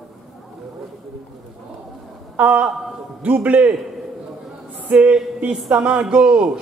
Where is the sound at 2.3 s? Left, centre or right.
Right.